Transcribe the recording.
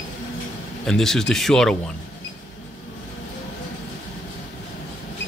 And this is the shorter one.